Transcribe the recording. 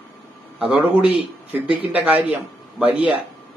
അതോടുകൂടി സിദ്ദിഖിന്റെ കാര്യം വലിയ